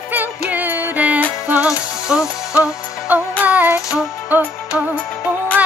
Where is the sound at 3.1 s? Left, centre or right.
Right.